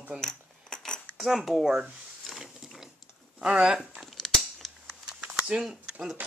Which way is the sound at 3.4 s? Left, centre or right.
Centre.